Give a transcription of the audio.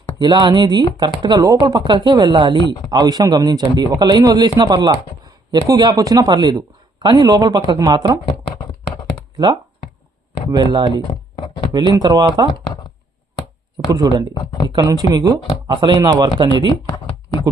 ఇలా అనేది కరెక్ట్గా లోపల పక్కకే వెళ్ళాలి. ఆ విషయం గమనించండి. ఒక లైన్ వదిలేసినా పర్లా, ఎక్కువ గ్యాప్ వచ్చినా పర్లేదు, కానీ లోపల పక్కకి మాత్రం ఇలా వెళ్ళాలి. వెళ్ళిన తర్వాత ఇప్పుడు చూడండి, ఇక్కడ నుంచి మీకు అసలైన వర్క్ అనేది ఈ.